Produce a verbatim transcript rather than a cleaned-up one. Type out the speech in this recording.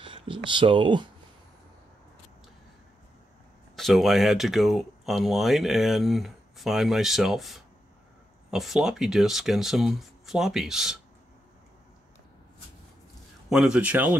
So, so I had to go online and find myself a floppy disk and some floppies. One of the challenges